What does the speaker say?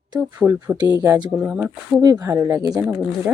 তো ফুল ফুটে এই গাছগুলো আমার খুবই ভালো লাগে জানো বন্ধুরা।